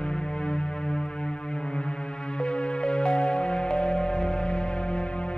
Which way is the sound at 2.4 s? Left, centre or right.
Left.